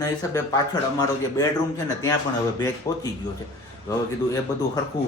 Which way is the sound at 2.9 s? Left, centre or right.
Centre.